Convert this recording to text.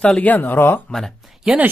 Istalgan ro mana. Yana.